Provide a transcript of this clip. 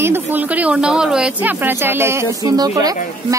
কিন্তু ফুলকড়ি ওড়নাও রয়েছে, আপনারা চাইলে সুন্দর করে।